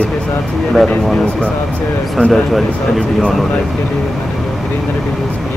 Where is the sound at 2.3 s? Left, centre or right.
Centre.